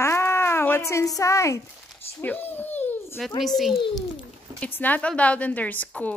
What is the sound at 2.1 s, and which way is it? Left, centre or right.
A woman's voice, left.